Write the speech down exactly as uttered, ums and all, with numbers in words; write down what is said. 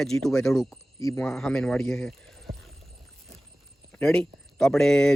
જીતુભાઈ ધડુક એ સામે વાડીએ છે. રેડી? તો આપણે.